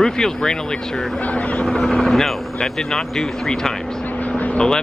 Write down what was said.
Rufioh's Brain Elixir, no, that did not do 3 times.